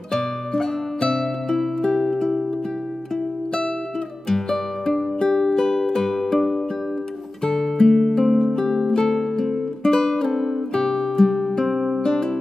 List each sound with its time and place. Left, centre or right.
0.1 s music: centre
4.3 s music: centre
12.1 s music: centre